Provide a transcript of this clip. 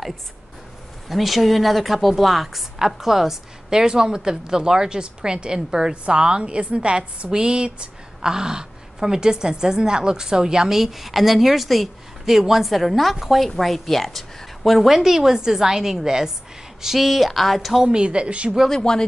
Let me show you another couple blocks up close. There's one with the largest print in Birdsong. Isn't that sweet? Ah, from a distance, doesn't that look so yummy? And then here's the ones that are not quite ripe yet. When Wendy was designing this, she told me that she really wanted